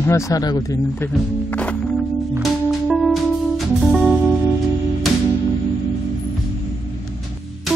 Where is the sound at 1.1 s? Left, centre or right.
Centre.